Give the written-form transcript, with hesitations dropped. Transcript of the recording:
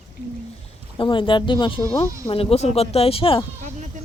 এমন 1.5-2 মাস হইব, মানে গোসল করতে আইসা।